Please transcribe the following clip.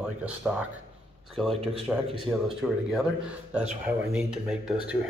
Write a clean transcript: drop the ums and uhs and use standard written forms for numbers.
Like a stock Scalextric track. You see how those two are together? That's how I need to make those two.